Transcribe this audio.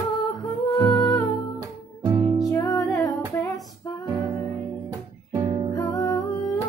You're the best part. Oh.